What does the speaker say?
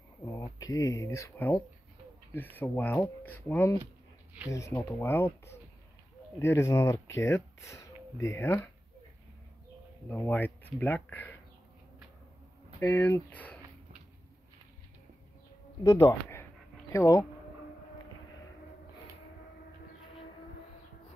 Okay, this wild. This is a wild one. This is not a wild. There is another cat there. The white black. And the dog. Hello.